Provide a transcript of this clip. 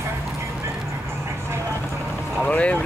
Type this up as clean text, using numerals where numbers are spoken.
I believe.